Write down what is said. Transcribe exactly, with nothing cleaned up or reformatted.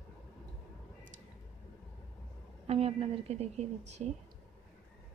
আমি আপনাদেরকে দেখিয়ে দিচ্ছি।